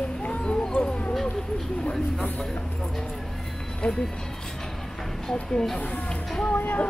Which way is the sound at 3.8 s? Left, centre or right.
Left.